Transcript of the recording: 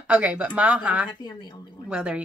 Okay, but Mile High. I'm happy I'm the only one. Well, there you